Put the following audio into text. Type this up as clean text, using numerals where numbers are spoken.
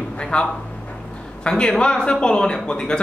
นะครับ สังเกตว่าเสื้อโปโลเนี่ยปกติก็จะ